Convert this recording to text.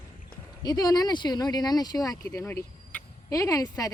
ಇದು ನನ್ನ ಶೂ ನೋಡಿ, ನನ್ನ ಶೂ ಹಾಕಿದೆ ನೋಡಿ, ಹೇಗೆ ಅನಿಸ್ತದೆ?